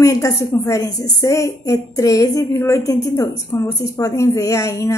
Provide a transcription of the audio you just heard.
Da circunferência C é 13,82, como vocês podem ver aí.